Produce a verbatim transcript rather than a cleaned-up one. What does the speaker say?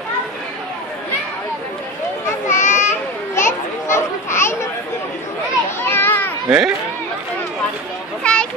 Papa, jetzt kommt keine Mehr. Ne? Zeig.